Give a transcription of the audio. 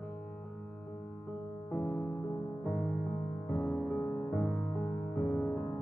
(no speech)